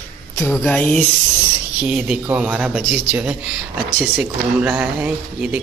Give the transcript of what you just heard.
तो गाइस ये देखो हमारा बजीज जो है अच्छे से घूम रहा है। ये देखो।